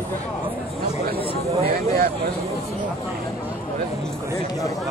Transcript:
Deben de, por eso.